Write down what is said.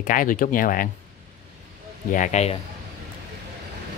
Cái tôi chút nha các bạn. Già cây rồi.